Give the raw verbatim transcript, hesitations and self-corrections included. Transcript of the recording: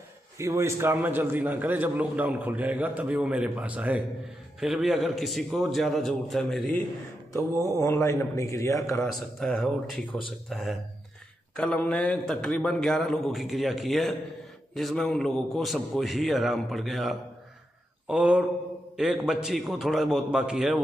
कि वो इस काम में जल्दी ना करे, जब लॉकडाउन खुल जाएगा तभी वो मेरे पास आए। फिर भी अगर किसी को ज़्यादा ज़रूरत है मेरी तो वो ऑनलाइन अपनी क्रिया करा सकता है और ठीक हो सकता है। कल हमने तकरीबन ग्यारह लोगों की क्रिया की है, जिसमें उन लोगों को सबको ही आराम पड़ गया और एक बच्ची को थोड़ा बहुत बाकी है।